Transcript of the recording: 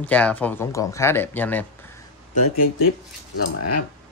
Tra phôi cũng còn khá đẹp nha anh em. Tới kế tiếp là mã.